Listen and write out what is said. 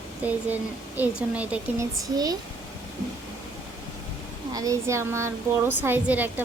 তো এই জন্য এটা কিনেছি। আর এই যে আমার বড় সাইজের একটা।